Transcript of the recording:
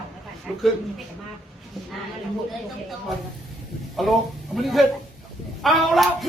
ลุกขึ้น เอาลง เอามือนี้ขึ้น เอาแล้ว